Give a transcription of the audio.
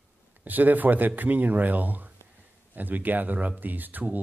So therefore, at the communion rail, as we gather up these tools,